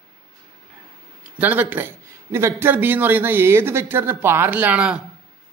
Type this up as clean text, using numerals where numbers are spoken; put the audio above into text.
ഇതാണ് vector A. ഇനി vector B എന്ന് പറയുന്ന ഏത് വെക്ടറിന് പാരലാണ്?